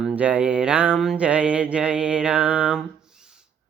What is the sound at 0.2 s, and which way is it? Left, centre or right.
Music, right.